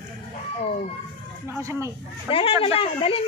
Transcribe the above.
Oh. Nao sa may Dala na lang, dalhin.